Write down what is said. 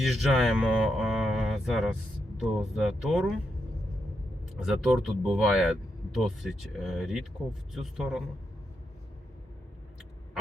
Під'їжджаємо зараз до затору. Затор тут буває досить рідко в цю сторону.